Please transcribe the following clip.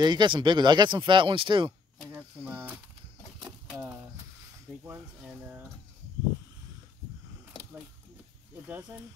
Yeah, you got some big ones. I got some fat ones too. I got some big ones and like a dozen.